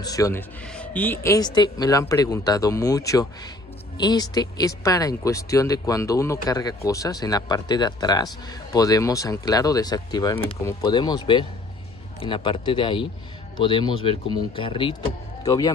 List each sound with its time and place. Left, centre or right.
0.0 s speech: centre